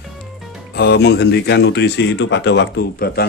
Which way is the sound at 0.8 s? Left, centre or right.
Left.